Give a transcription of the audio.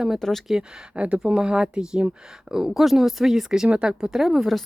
Трошки допомагати їм. У кожного свої, скажімо так, потреби в рослинах.